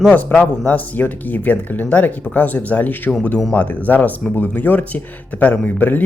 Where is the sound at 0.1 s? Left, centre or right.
Left.